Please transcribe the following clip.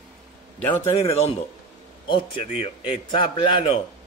Ya no está ni redondo. Hostia, tío, está plano.